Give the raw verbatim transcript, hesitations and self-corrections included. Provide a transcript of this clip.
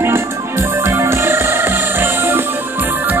(no speech)